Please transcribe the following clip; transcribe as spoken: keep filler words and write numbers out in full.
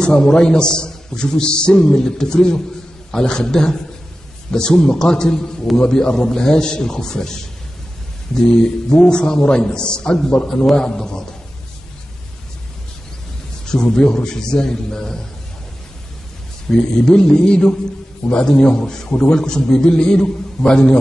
Murinus، وشوفوا السم اللي بتفرزه على خدها، ده سم قاتل وما بيقرب لهاش الخفاش. دي Bufo marinus، أكبر أنواع الضفادع. شوفوا بيهرش إزاي، يبل ايده وبعدين يهرش. خدوا بالكم، شوف بيبل ايده وبعدين يهرش.